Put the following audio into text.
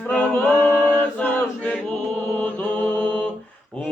Права завжди буду.